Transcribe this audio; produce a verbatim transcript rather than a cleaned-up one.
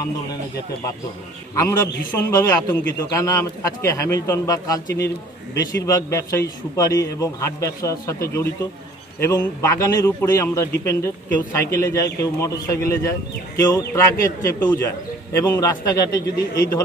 আন্দোলনে যেতে বাধ্য হই। আমরা ভীষণভাবে আতঙ্কিত, কেন আজকে হ্যামিল্টন বা কালচিনির বেশিরভাগ ব্যবসায়ী সুপারি এবং হাট ব্যবসার সাথে জড়িত এবং বাগানের উপরেই আমরা ডিপেন্ডেন্ট। কেউ সাইকেলে যায়, কেউ মোটর সাইকেলে যায়, কেউ ট্রাকের চেপেও যায় এবং রাস্তাঘাটে যদি এই ধরনের।